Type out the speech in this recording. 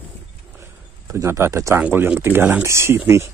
Ternyata ada cangkul yang ketinggalan di sini.